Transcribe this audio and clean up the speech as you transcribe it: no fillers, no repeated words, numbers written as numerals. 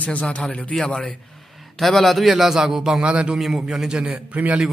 စဉ်းစားထားတယ်လို့သိရပါတယ်။ဒိုင်ဘာလာသူ့ရဲ့လစာကိုပေါင်5သန်းတိုးမြင့်မှုမျှော်လင့်ချက်နဲ့ပရီးမီးယားလိ